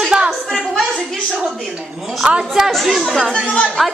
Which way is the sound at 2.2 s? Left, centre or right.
Right.